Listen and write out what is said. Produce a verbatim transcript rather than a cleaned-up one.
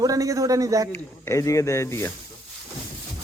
ওটা নিয়ে গেছে, ওটা নিয়ে দেখ। এইদিকে দে, এইদিকে।